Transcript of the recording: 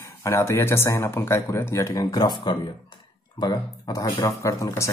आणि आता याच्या साहाय्याने आपण काय करूयात, या ठिकाणी ग्राफ काढूयात. बघा, आता हा ग्राफ काढताना कसा